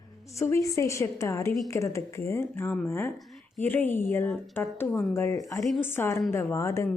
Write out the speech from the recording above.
சுவிசேஷத்தை அறிவிக்கிறதுக்கு நாம் இறையியல், தத்துவங்கள், அறிவு சார்ந்த வாதங்கள்.